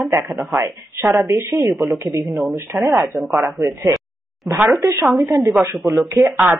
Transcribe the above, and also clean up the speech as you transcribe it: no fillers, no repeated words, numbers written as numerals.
দেখানো হয়। সারা দেশে এই উপলক্ষে বিভিন্ন অনুষ্ঠানের আয়োজন করা হয়েছে। ভারতের সংবিধান দিবস উপলক্ষে আজ।